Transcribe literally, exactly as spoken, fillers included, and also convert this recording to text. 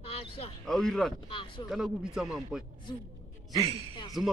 Ah, sure. A o irang? Ah, sure. Kana go bitsa mang, boy? Zoom. Zoom. Zuma.